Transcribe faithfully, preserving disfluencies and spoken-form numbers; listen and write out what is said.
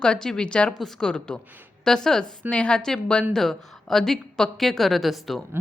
विचारपूस करतो. तसंच स्नेहाचे बंध अधिक पक्के करत असतो.